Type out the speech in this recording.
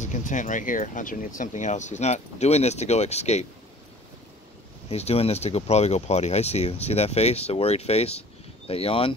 Content right here. Hunter needs something else. He's not doing this to go escape. He's doing this to probably go potty. I see you. See that face? The worried face? That yawn?